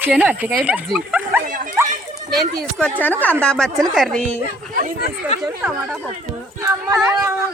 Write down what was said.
నేను అరటికాయ బజ్జీ. నేను తీసుకొచ్చాను కందా బచ్చల కర్రీ. నేను తీసుకొచ్చాను టమాటా పప్పు.